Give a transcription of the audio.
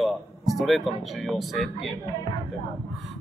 ストレートの重要性っていうのはとても。